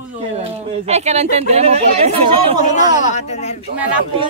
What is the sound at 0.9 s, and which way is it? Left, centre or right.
Speech, centre.